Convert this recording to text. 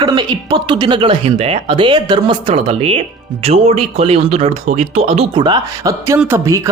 ಕಡಿಮೆ 20 ದಿನಗಳ ಹಿಂದೆ ಅದೇ ಧರ್ಮಸ್ಥಳದಲ್ಲಿ ಜೋಡಿ ಕೊಲೆಯೊಂದು ನಡೆದು ಹೋಗಿತ್ತು. ಅದು ಕೂಡ ಅತ್ಯಂತ ಭೀಕರ.